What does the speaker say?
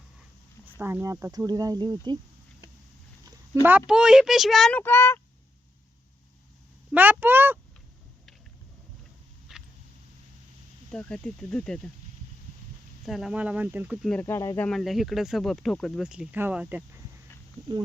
मस्त. आणि आता थोडी राहिली होती. बापू, ही पिशवी आणू का बापू? तर का तिथं धुत्यात. चला, मला म्हणते कोथमीर काढायचा म्हणल्या, इकडं सबब ठोकत बसली खावा त्या.